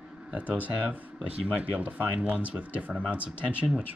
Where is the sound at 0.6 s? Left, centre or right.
Right.